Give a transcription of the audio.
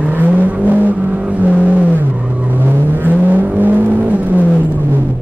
(no speech)